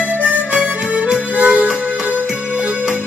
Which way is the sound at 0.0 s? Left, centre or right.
Right.